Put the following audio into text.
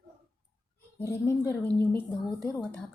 You remember when you make the water, what happened?